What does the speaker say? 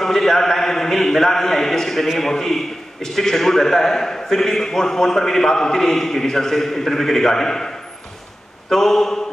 मुझे ज़्यादा टाइम मिला नहीं, आईपीएस की ट्रेनिंग में बहुत ही स्ट्रिक्ट शेड्यूल रहता है, फिर भी फोन पर मेरी बात होती रही थी केडी सर से इंटरव्यू के रिगार्डिंग। तो।